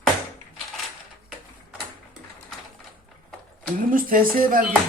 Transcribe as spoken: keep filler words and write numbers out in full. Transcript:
Ürünümüz T S belgeli.